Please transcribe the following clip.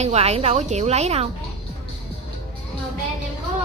Hoài cũng đâu có chịu lấy đâu.